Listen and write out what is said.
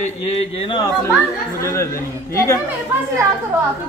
ये ना आपने मुझे दे देनी है, ठीक है? मेरे पास क्या करो आप।